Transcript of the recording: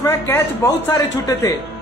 में कैच बहुत सारे छूटे थे।